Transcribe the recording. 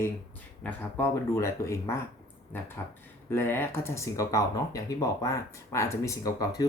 งนะครับ ก็ดูแลตัวเองบ้างนะครับ และขจัดสิ่งเก่าๆเนาะอย่างที่บอกว่ามันอาจจะมีสิ่งเก่าๆที่